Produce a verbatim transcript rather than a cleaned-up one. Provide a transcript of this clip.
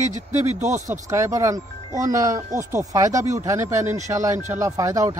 जितने भी दोस्त सब्सक्राइबर हैं, उन उस तो फ़ायदा भी उठाने पे इंशाल्लाह इंशाल्लाह फ़ायदा उठा।